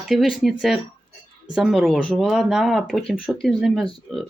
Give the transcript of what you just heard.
Ти вишні це заморожувала, да, а потім що ти з ними?